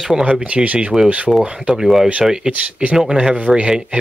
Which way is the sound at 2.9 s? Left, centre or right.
Centre.